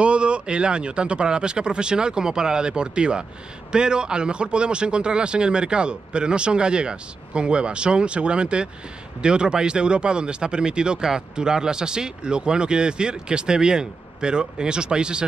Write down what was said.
Todo el año, tanto para la pesca profesional como para la deportiva. Pero a lo mejor podemos encontrarlas en el mercado, pero no son gallegas con hueva, son seguramente de otro país de Europa donde está permitido capturarlas así, lo cual no quiere decir que esté bien, pero en esos países.